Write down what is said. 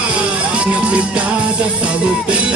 Apertada, falou.